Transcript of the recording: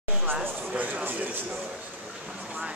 Glass.